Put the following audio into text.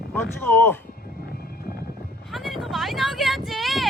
그만 찍어. 하늘이 더 많이 나오게 해야지.